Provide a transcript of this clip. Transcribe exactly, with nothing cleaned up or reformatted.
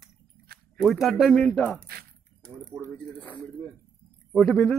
ওই তারটাই মেনটা, ওইটা বেঁধে।